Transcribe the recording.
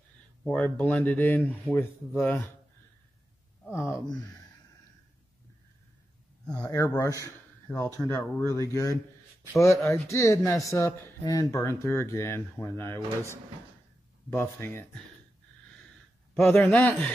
where I blended in with the airbrush. It all turned out really good. But I did mess up and burn through again when I was buffing it. But other than that,